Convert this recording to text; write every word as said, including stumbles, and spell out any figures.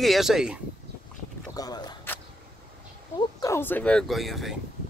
E esse aí. O carro lá. O carro sem vergonha, velho.